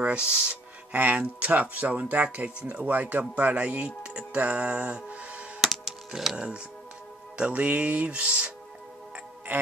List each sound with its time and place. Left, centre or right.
0.0 s speech: right
2.2 s music: right
2.8 s speech: right
5.6 s music: centre
7.3 s music: right
9.5 s music: right